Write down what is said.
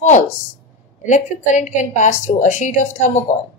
False. Electric current can pass through a sheet of thermocol.